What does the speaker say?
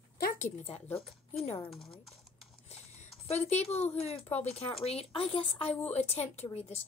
Don't give me that look. You know I'm right. For the people who probably can't read, I guess I will attempt to read this.